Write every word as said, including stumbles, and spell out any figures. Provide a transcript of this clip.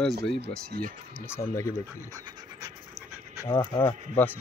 बस भाई बस, ये मेरे सामने आके बैठ रही है। हाँ हाँ बस।